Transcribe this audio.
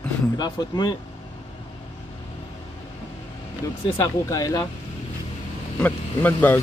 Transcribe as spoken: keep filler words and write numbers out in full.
C'est pas faute moi. Donc c'est ça pour kay là. Met, met ba.